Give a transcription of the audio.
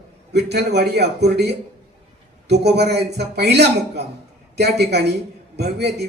विठ्ठलवाडी आकुर्डी तुकोबारायांचा पहिला मुक्काम त्या ठिकाणी भव्य दिव्य.